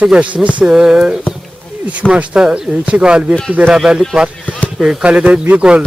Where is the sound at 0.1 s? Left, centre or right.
Right.